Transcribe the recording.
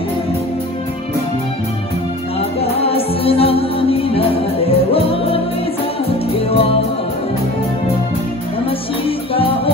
流す涙で悪い酒は生した。